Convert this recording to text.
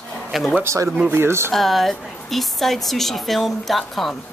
And the website of the movie is? eastsidesushifilm.com.